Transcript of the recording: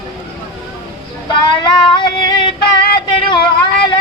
طلع البدر.